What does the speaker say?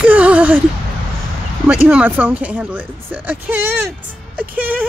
God. Even my phone can't handle it. So I can't. I can't.